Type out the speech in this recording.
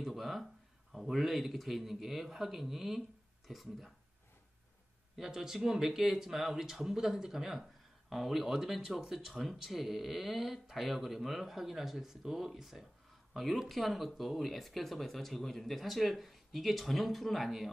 난이도가 원래 이렇게 되어 있는 게 확인이 됐습니다. 그냥 지금은 몇 개 했지만 우리 전부 다 선택하면 우리 어드벤처웍스 전체의 다이어그램을 확인하실 수도 있어요. 이렇게 하는 것도 우리 SQL 서버에서 제공해 주는데 사실 이게 전용 툴은 아니에요.